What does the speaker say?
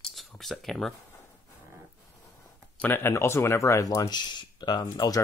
Let's focus that camera. And also whenever I launch LDrive